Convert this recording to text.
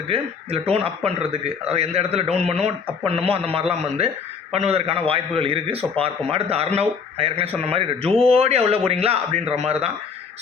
இல்லை டோன் அப் பண்ணுறதுக்கு, அதாவது எந்த இடத்துல டவுன் பண்ணுவோம் அப் பண்ணணுமோ அந்த மாதிரிலாம் வந்து பண்ணுவதற்கான வாய்ப்புகள் இருக்குது. ஸோ பார்ப்போம். அடுத்து அர்ணவ், நான் ஏற்கனவே சொன்ன மாதிரி ஜோடியாக உள்ள போகிறீங்களா அப்படின்ற மாதிரி தான்.